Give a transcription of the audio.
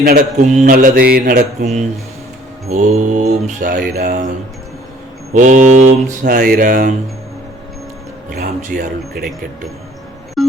நடக்கும், நல்லதே நடக்கும். ஓம் சாய்ராம், ஓம் சாய்ராம். ராம்ஜி அருள் கிடைக்கட்டும்.